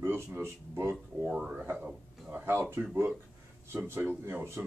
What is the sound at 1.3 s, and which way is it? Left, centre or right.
Speech, centre.